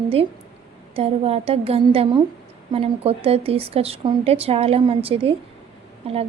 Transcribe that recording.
తరువాత గంధము మనం కొత్తది తీసుకొచ్చుకుంటే చాలా మంచిది. అలా.